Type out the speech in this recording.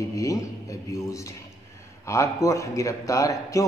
Being abused. आपको गिरफ्तार क्यों?